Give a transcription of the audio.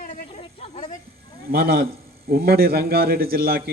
మన ఉమ్మడి రంగారెడ్డి జిల్లాకి.